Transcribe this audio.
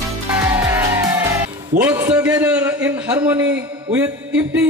Work together in harmony with IPDI.